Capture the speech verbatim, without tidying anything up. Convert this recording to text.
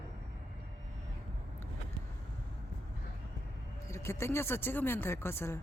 이렇게 당겨서 찍으면 될 것을.